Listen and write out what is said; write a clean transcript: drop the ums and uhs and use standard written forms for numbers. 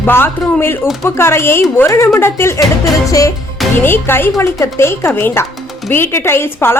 பாத்ரூமில் உப்பு கரையை ஒரு நிமிடத்தில் எடுத்துருச்சே. இனி கை வலிக்க தேய்க்க வேண்டாம். வீட்டு டைல்ஸ் பல.